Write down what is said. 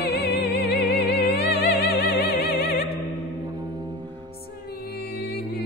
Sleep.